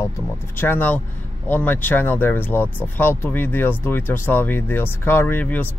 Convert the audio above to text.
Automotive channel. On my channel there is lots of how-to videos, do-it-yourself videos, car reviews,